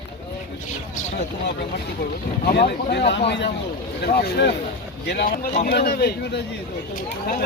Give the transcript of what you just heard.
তোমার আপনার মাটি করবো। আমি যাবো। গেলে আমার।